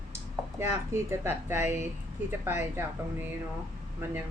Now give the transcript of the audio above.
ยากที่จะตัดใจที่จะไปจากตรงนี้เนาะมันยัง